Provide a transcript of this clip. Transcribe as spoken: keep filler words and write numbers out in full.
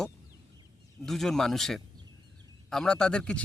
দুজন মানুষের। আমরা তাদেরকে।